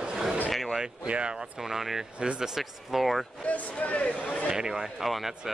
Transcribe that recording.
Anyway, yeah, what's going on here? This is the 6th floor. Anyway, oh, and that's